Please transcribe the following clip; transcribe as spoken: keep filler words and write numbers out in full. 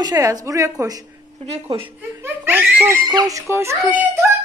Koş Ayaz, buraya koş. Buraya koş. Koş koş koş koş koş.